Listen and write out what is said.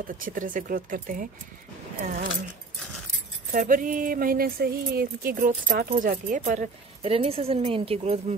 अच्छी तरह से ग्रोथ करते हैं। फरवरी महीने से ही इनकी ग्रोथ स्टार्ट हो जाती है, पर रेनी सीजन में इनकी ग्रोथ।